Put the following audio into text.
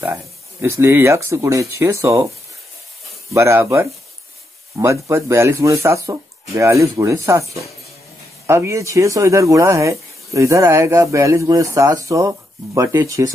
है। इसलिए यक्स गुणे 600 बराबर मध्यपद 42 गुणे 700, 42 गुणे 700। अब ये 600 इधर गुणा है तो इधर आएगा 42 गुणे 700 बटे 600।